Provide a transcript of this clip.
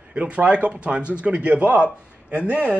It'll try a couple times and it's going to give up. And then